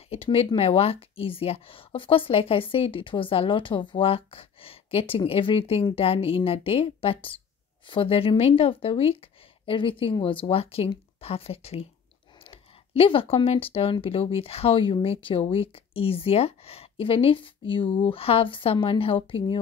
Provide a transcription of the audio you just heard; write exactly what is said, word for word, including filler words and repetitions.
It made my work easier. Of course, like I said, it was a lot of work getting everything done in a day, but for the remainder of the week, everything was working perfectly. Leave a comment down below with how you make your week easier, even if you have someone helping you.